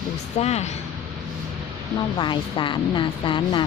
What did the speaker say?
บูชา มาไหว้ศาลหน้าศาลหน้า